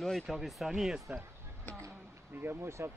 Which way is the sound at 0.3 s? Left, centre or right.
Centre.